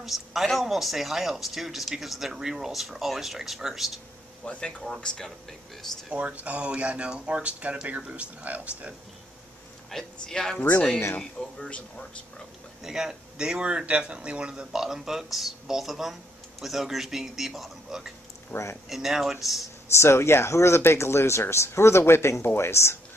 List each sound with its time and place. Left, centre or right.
0.0 s speech: centre
4.5 s a man's voice: left
6.1 s speech: right
9.8 s a man's voice: centre
12.8 s speech: centre
14.5 s speech: centre
18.5 s speech: left
18.9 s speech: centre
19.6 s speech: left